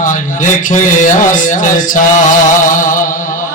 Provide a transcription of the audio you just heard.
রেখে আসতে চাই।